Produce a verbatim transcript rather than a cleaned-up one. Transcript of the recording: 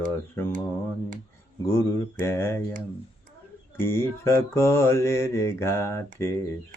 রসমণি গুরুর প্রেম কি সকলের ঘাটে।